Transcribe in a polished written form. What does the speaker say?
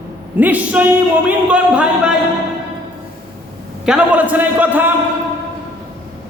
নিশ্চয়ই মুমিনগণ ভাই ভাই। কেন বলেছেন এই কথা?